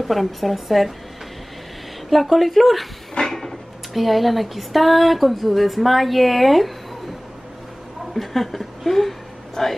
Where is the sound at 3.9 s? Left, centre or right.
Centre.